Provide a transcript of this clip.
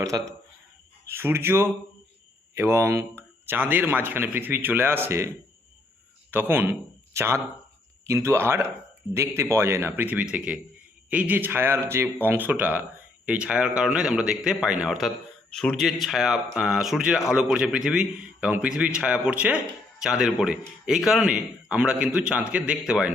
অর্থাৎ সূর্য এবং চাঁদের মাঝখানে পৃথিবী চলে আসে, তখন চাঁদ কিন্তু আর দেখতে পাওয়া যায় না পৃথিবী থেকে। এই যে ছায়ার যে অংশটা, এই ছায়ার কারণে আমরা দেখতে পাই না। অর্থাৎ সূর্যের ছায়া, সূর্যের আলো পড়ছে পৃথিবী এবং পৃথিবীর ছায়া পড়ছে চাঁদের উপরে, এই কারণে আমরা কিন্তু চাঁদকে দেখতে পাই না।